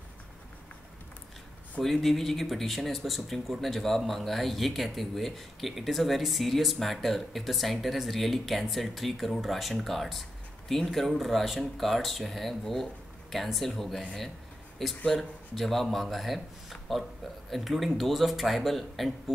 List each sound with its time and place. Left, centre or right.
1.8 s speech: centre
15.0 s speech: centre